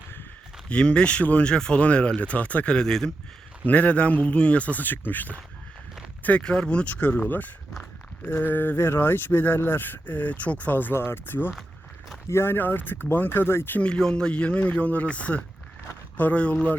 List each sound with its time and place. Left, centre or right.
0.7 s a man's voice: centre
1.5 s a man's voice: centre
3.7 s a man's voice: left
6.4 s a man's voice: centre; by 13.7 s left
13.7 s a man's voice: centre